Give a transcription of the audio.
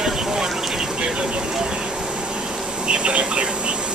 Keep that clear.